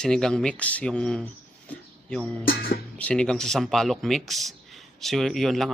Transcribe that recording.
Sinigang mix, yung sinigang sa sampalok mix. So yun lang.